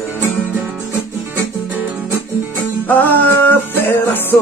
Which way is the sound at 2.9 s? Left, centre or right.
Left.